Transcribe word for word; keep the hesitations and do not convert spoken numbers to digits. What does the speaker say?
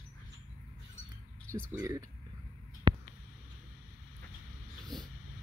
It's just weird.